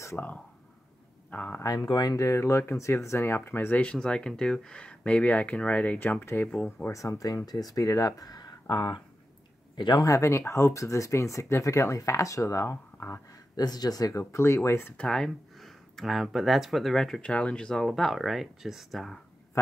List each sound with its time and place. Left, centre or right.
0.2 s speech: left
1.6 s speech: left
2.1 s speech: left
3.8 s speech: centre
6.0 s speech: left
6.9 s speech: left
10.0 s speech: left
13.6 s speech: left
14.1 s speech: left
15.0 s speech: centre